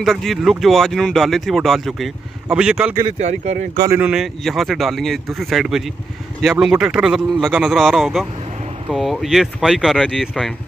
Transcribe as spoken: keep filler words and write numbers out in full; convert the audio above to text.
तक जी लुक जो आज इन्होंने डालनी थी वो डाल चुके हैं। अब ये कल के लिए तैयारी कर रहे हैं, कल इन्होंने यहाँ से डालनी है दूसरी साइड पे जी। ये आप लोगों को ट्रैक्टर नज़र लगा नज़र आ रहा होगा, तो ये सफाई कर रहा है जी इस टाइम।